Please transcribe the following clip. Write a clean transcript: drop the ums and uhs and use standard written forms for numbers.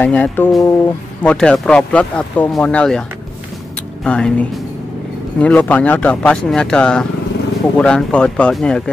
Hanya itu model proplet atau monel ya. Nah, ini lubangnya udah pas, ini ada ukuran baut-bautnya ya guys.